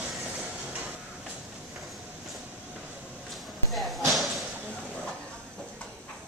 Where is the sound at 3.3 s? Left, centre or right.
Centre.